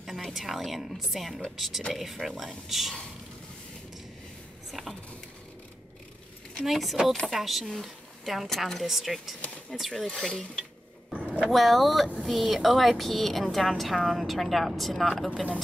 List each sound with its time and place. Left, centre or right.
0.0 s a woman's voice: centre
4.6 s a sound: centre
6.6 s a woman's voice: centre
10.0 s speech: centre
11.1 s a sound: right
11.4 s a woman's voice: centre